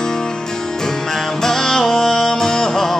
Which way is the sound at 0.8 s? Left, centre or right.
Centre.